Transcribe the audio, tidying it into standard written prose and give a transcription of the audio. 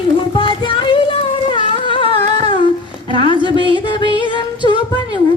ఉపాధ్యాయులారా, రాజు భేద భేదం చూపని.